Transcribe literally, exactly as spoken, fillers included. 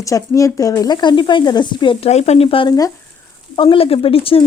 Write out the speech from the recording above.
சட்னியே தேவையில்லை. கண்டிப்பாக இந்த ரெசிபியை ட்ரை பண்ணி பாருங்கள். உங்களுக்கு பிடிச்சி.